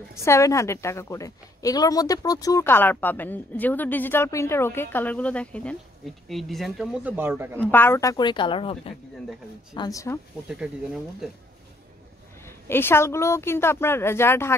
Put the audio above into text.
700 টাকা করে। এগুলোর মধ্যে প্রচুর কালার পাবেন, যেহেতু ডিজিটাল প্রিন্টার। ওকে, কালারগুলো দেখাই দেন। এই ডিজাইনটার মধ্যে 12টা কালার, 12টা করে কালার হবে। ডিজাইন দেখা দিচ্ছি। আচ্ছা, প্রত্যেকটা ডিজাইনের মধ্যে এই শালগুলো কিন্তু আপনার যারা ঢাকা